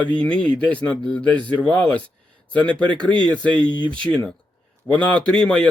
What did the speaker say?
Війни і десь зірвалась, це не перекриє цей її вчинок. Вона отримає.